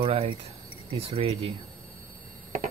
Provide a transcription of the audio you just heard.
Alright, it's ready.